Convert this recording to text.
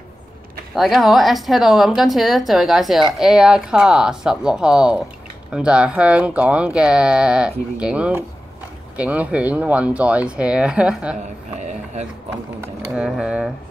大家好，S 車道，咁今次咧就會介紹 Air Car 16號，咁就係香港嘅警犬運載車。係啊，香港公政府。嗯。